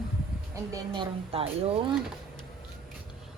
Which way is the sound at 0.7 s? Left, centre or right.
Centre.